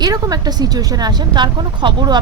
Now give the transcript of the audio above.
এরকম একটা সিচুয়েশনে আসেন, তার কোনো খবরও।